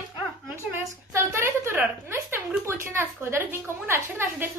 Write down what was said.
Ah, mulțumesc! Salutare tuturor! Noi suntem grupul Cernas Coders din comuna Cerna, județul